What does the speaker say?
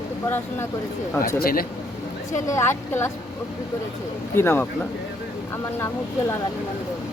পড়াশোনা করেছে। আর ছেলে? ছেলে 8 ক্লাস অবধি করেছে। কি নাম আপনার? আমার নাম উজ্জ্বলা রানী মণ্ডল।